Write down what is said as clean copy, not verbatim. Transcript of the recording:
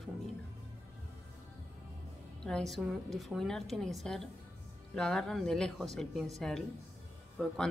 Difumino. Para difuminar tiene que ser, lo agarran de lejos el pincel, porque cuando